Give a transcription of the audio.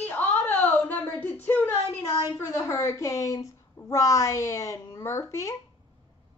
Auto number to 299 for the Hurricanes, Ryan Murphy.